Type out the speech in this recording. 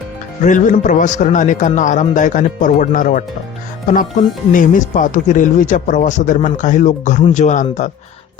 रेल्वेनं प्रवास करणं अनेकांना आरामदायक आणि परवडणारं वाटतं, पण आपण नेहमीच पाहतो की रेल्वेच्या प्रवासादरम्यान काही लोक घरून जेवण आणतात.